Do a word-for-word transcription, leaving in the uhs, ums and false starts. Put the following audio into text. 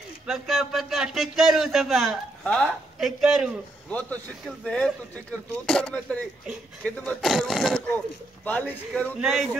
पक्का पक्का ठिकर हूँ सफा। हाँ ठिकर हूँ। वो तो शक्ल से है तू ठिकर, तू उतर मैं तेरी खिदमत करूँ, तेरे को पालिश करूँ। नहीं।